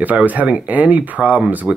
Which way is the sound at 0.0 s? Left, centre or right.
Right.